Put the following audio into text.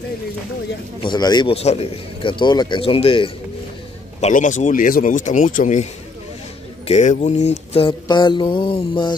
Pues la Divo, sale, cantó la canción de Paloma Azul y eso me gusta mucho a mí. Qué bonita paloma.